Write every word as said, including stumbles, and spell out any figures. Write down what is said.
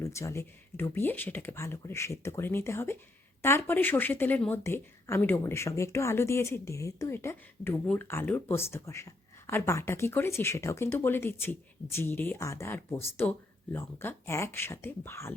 জলে ডুবিয়ে সেটাকে ভালো করে সেদ্ধ করে নিতে হবে। তারপরে সর্ষে তেলের মধ্যে আমি ডুমুরের সঙ্গে একটু আলু দিয়েছি, যেহেতু এটা ডুমুর আলুর পোস্ত কষা। আর বাটা কী করেছি সেটাও কিন্তু বলে দিচ্ছি। জিরে, আদা আর পোস্ত, লঙ্কা একসাথে ভালো।